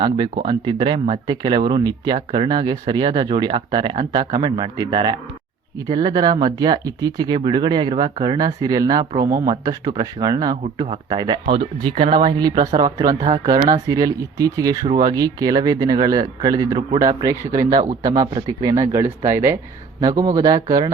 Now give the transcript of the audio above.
ಆಗಬೇಕು ಅಂತಿದ್ರೆ, ಮತ್ತೆ ಕೆಲವರು ನಿತ್ಯ ಕರ್ಣಗೆ ಸರಿಯಾದ ಜೋಡಿ ಆಗ್ತಾರೆ ಅಂತ ಕಮೆಂಟ್ ಮಾಡ್ತಿದ್ದಾರೆ. ಇದೆಲ್ಲದರ ಮಧ್ಯ ಇತ್ತೀಚೆಗೆ ಬಿಡುಗಡೆಯಾಗಿರುವ ಕರ್ಣ ಸೀರಿಯಲ್ನ ಪ್ರೋಮೋ ಮತ್ತಷ್ಟು ಪ್ರಶ್ನೆಗಳನ್ನ ಹುಟ್ಟು ಹಾಕ್ತಾ ಇದೆ. ಹೌದು, ಜೀ ಕನ್ನಡ ವಾಹಿನಿಯಲ್ಲಿ ಪ್ರಸಾರವಾಗ್ತಿರುವಂತಹ ಕರ್ಣ ಸೀರಿಯಲ್ ಇತ್ತೀಚೆಗೆ ಶುರುವಾಗಿ ಕೆಲವೇ ದಿನಗಳ ಕಳೆದಿದ್ರೂ ಕೂಡ ಪ್ರೇಕ್ಷಕರಿಂದ ಉತ್ತಮ ಪ್ರತಿಕ್ರಿಯೆಯನ್ನು ಗಳಿಸ್ತಾ ಇದೆ. ನಗುಮೊಗದ ಕರ್ಣ.